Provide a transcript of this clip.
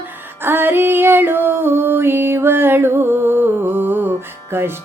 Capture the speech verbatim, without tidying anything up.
ಅರಿಯಳು ಇವಳು. ಕಷ್ಟ.